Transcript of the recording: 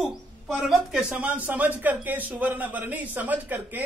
पर्वत के समान समझ करके, सुवर्ण वर्णी समझ करके।